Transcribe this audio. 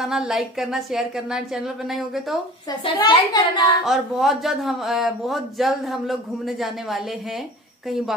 Like करना, share करना, channel पर नहीं होगे तो सब्सक्राइब करना। और बहुत जल्द हम लोग घूमने जाने वाले हैं कहीं बाहर।